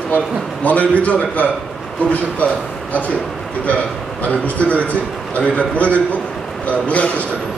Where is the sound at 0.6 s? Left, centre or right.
Left.